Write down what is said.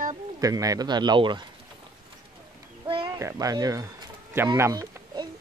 Rừng này rất là lâu rồi, cả bao nhiêu trăm năm.